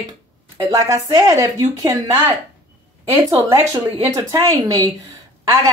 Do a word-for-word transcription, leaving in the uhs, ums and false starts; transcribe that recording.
Like I said, if you cannot intellectually entertain me, I got